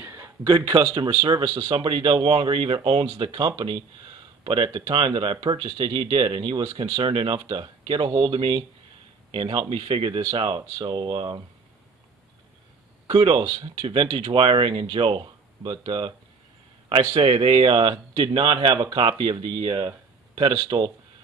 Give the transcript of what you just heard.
Good customer service to somebody no longer even owns the company, but at the time that I purchased it, he did, and he was concerned enough to get a hold of me and help me figure this out. So kudos to Vintage Wiring and Joe. But I say they did not have a copy of the pedestal.